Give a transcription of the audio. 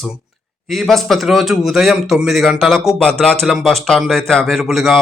ఈ బస్ ప్రతిరోజు ఉదయం 9 గంటలకు భద్రాచలం బస్ స్టాండ్లో అయితే అవైలబుల్గా.